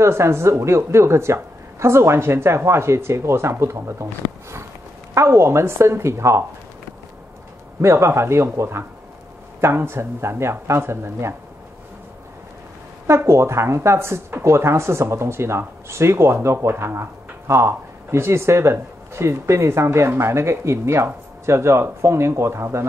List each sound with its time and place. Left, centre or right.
0.0 s speech: right
7.8 s speech: right
13.0 s speech: right